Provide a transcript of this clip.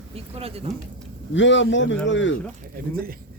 미꾸라지도 없네. 왜 안 먹어, 미꾸라지?